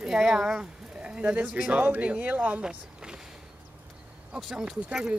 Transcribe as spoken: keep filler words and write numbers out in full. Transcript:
Ja, ja. Dat is mijn houding heel anders. Ook zo goed. Kijk.